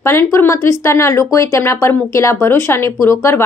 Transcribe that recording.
પાલનપુર મત વિસ્તારના લોકોએ તેમના પર મૂકેલા ભરોસાને પૂરો કરવા.